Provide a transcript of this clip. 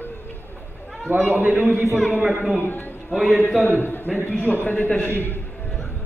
On va aborder le haut d'hippodrome maintenant. Roy Elton mène toujours très détaché.